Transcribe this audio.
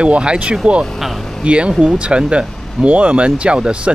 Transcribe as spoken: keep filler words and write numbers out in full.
我还去过盐湖城的摩尔门教的圣。